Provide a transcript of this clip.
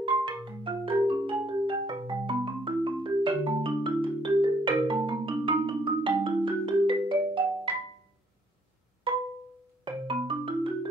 (no speech)